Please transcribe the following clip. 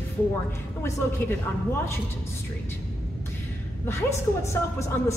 And was located on Washington Street. The high school itself was on the